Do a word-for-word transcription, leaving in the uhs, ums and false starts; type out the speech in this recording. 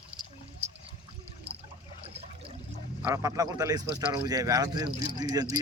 আরো পাতলা করে তাহলে স্পষ্ট আরো বোঝা যাবে। আর দুই।